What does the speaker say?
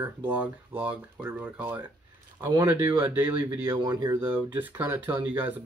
Blog, vlog, whatever you want to call it. I want to do a daily video on here though, just kind of telling you guys